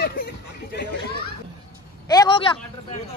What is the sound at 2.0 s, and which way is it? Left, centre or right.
Speech, centre.